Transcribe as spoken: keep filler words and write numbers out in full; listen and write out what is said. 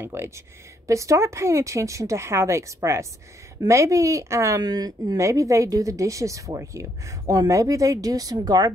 Language. But start paying attention to how they express. Maybe, um, maybe they do the dishes for you, or maybe they do some gardening.